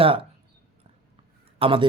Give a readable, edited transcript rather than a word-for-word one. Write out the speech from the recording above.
আমাদের।